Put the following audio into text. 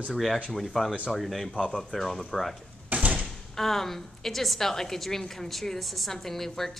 Was the reaction when you finally saw your name pop up there on the bracket? It just felt like a dream come true. This is something we've worked